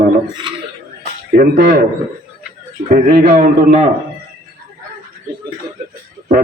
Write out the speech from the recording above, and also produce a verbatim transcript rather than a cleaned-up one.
ఎంతో బిజీగా ఉంటున్న.